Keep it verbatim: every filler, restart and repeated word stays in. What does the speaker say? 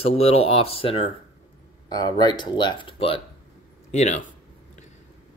It's a little off center, uh, right to left, but you know.